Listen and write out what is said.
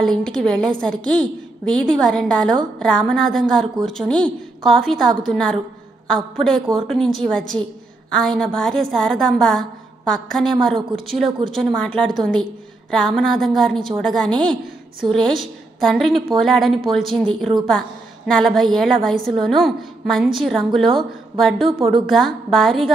ఇంటికి వెళ్ళేసరికి వీధి వరండాలో రామనాథం గారు కూర్చొని కాఫీ తాగుతున్నారు. అప్పుడే కోర్టు నుంచి వచ్చి ఆయన భార్య శారదాంబ పక్కనే మరో కుర్చీలో కూర్చొని మాట్లాడుతుంది. రామనాథం గారిని చూడగానే సురేష్ తండ్రిని పోలాడని పోల్చింది రూప. 40 ఏళ్ల వయసులోనూ మంచి రంగులో వడ్డు పొడుగ్గా భారీగా.